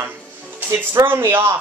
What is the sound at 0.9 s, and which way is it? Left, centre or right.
Speech, right.